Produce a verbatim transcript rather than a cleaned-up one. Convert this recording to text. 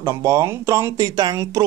ដំបងត្រង់ទីតាំងព្រំ។